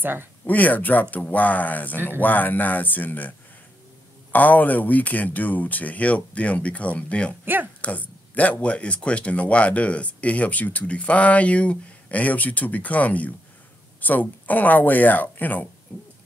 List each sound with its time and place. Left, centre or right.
0.0 s speech: right
0.5 s speech: left